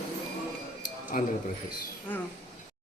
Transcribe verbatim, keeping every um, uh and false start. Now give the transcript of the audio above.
Andhra Pradesh.